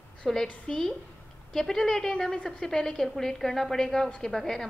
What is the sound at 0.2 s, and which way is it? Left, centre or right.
A woman's voice, centre.